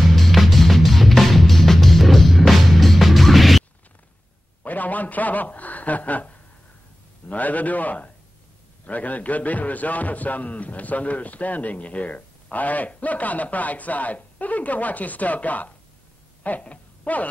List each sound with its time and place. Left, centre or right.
0.1 s music: centre
4.6 s a sound: left
7.2 s a man's voice: left